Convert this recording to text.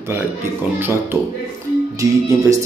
By the contractor. The